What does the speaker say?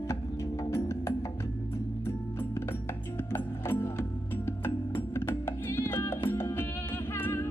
(no speech)